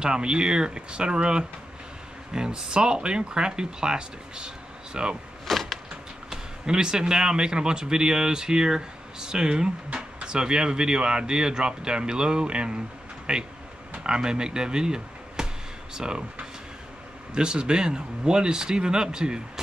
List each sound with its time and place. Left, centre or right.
0.0 s speech: right
5.5 s door: centre
6.3 s speech: centre
17.3 s speech: right